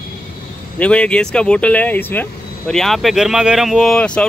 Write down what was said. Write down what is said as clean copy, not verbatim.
देखो ये गैस का बोतल है इसमें, और यहाँ पे गर्मा गर्म वो सर्व।